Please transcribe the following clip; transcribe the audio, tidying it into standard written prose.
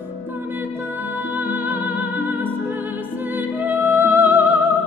Ta maîtresse le sait bien.